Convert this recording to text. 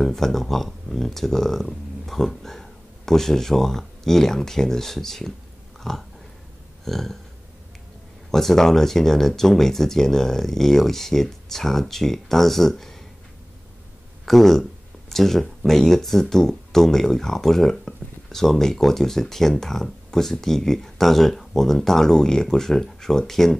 分的话，这个不是说一两天的事情啊。我知道呢，现在呢，中美之间呢也有一些差距，但是就是每一个制度都没有好，不是说美国就是天堂，不是地狱，但是我们大陆也不是说天。